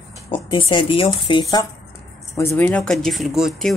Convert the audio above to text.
واقتصادية وخفيفة وزوينه وكتجي في ال goûter.